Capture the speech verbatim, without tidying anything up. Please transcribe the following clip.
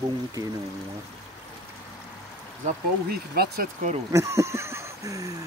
Bunkinu. Za pouhých dvacet korun.